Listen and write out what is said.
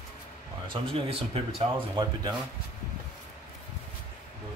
Alright, so I'm just gonna get some paper towels and wipe it down.